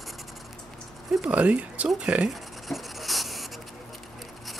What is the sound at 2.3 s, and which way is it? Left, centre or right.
Writing, centre.